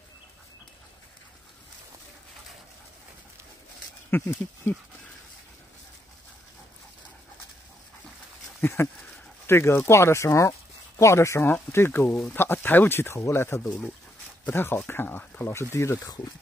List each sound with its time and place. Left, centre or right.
4.2 s speech: left
8.5 s speech: left